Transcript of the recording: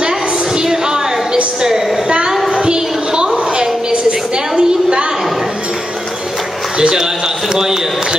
Next, here are Mr. Tan Ping Hong and Mrs. Nelly Tan. 接下来，掌声欢迎。